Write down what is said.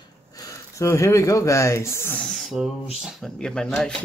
So here we go, guys. So let me get my knife.